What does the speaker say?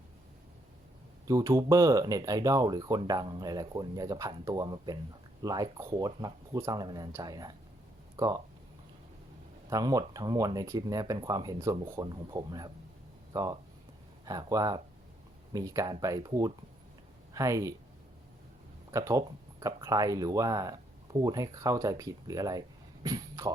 ยูทูบเบอร์เน็ตไอดอลหรือคนดังหลายๆคนอยากจะผันตัวมาเป็นไลฟ์โค้ชนักผู้สร้างแรงบันดาลใจนะฮะ ก็ ทั้งหมดทั้งมวลในคลิปนี้เป็นความเห็นส่วนบุคคลของผมนะครับ ก็ หากว่า มีการไปพูด ให้ กระทบกับใครหรือว่าพูดให้เข้าใจผิดหรืออะไร ขอ